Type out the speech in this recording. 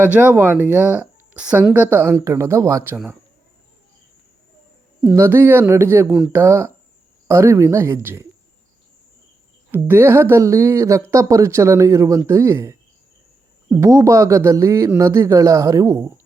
ಪ್ರಜಾವಾಣಿಯ ಸಂಗತ ಅಂಕಣದ ವಾಚನ. ನದಿಯ ನಡಿಗೆಗುಂಟ ಅರಿವಿನ ಹೆಜ್ಜೆ. ದೇಹದಲ್ಲಿ ರಕ್ತ ಪರಿಚಲನೆ ಇರುವಂತೆಯೇ ಭೂಭಾಗದಲ್ಲಿ ನದಿಗಳ ಹರಿವು.